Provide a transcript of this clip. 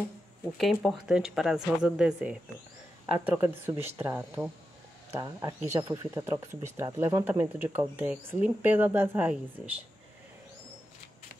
O que é importante para as rosas do deserto? A troca de substrato, tá? Aqui já foi feita a troca de substrato, levantamento de caudex, limpeza das raízes.